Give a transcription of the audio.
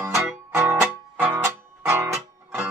(no speech)